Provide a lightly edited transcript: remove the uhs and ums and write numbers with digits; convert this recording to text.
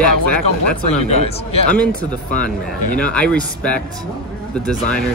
Yeah, exactly. That's what I'm into. Yeah. I'm into the fun, man. You know, I respect the designers.